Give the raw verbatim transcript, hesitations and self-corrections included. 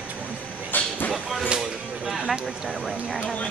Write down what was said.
When I first started working here, I had my